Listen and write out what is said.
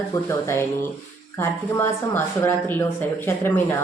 పూర్తవుతాయని, కార్తీక మాసం మహాశివరాత్రుల్లో శైవక్షేత్రమైన.